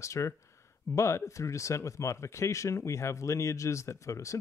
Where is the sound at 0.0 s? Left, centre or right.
Left.